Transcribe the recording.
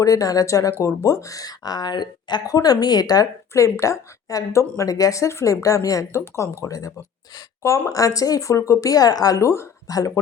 করে নাড়াচাড়া করব। আর এখন আমি এটার ফ্লেমটা একদম, মানে গ্যাসের ফ্লেমটা আমি একদম কম করে দেব। কম আঁচে এই ফুলকপি আর আলু ভালো করে।